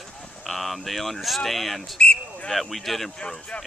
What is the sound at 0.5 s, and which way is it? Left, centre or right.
Speech, centre.